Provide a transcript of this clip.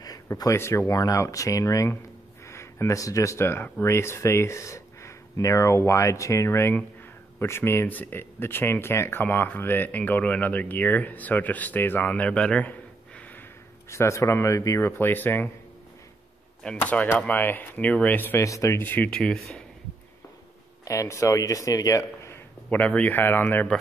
Replace your worn out chain ring. And this is just a Raceface narrow wide chain ring, which means the chain can't come off of it and go to another gear, so it just stays on there better. So that's what I'm going to be replacing. And so I got my new Raceface 32 tooth. And so you just need to get whatever you had on there.